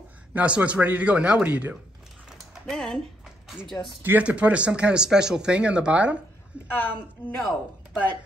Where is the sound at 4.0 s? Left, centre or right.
Right.